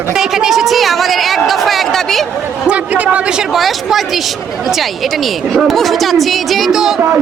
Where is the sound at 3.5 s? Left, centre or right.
Centre.